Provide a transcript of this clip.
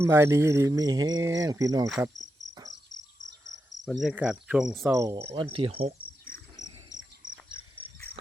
บายดีดีมีแห้งพี่น้องครับ บรรยากาศช่วงเช้าวันที่6